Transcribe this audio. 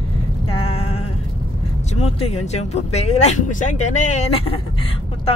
Cas tsis muaj twg yuav ntseeg puag pem wb lawm mus saib nkawd ne na. Mus tos.